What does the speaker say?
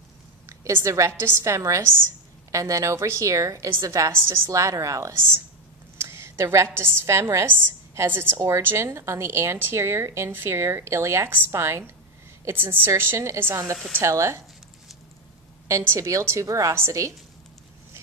Is the rectus femoris, and then over here is the vastus lateralis. The rectus femoris has its origin on the anterior inferior iliac spine. Its insertion is on the patella and tibial tuberosity.